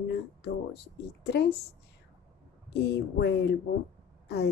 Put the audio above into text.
1, 2 y 3, y vuelvo a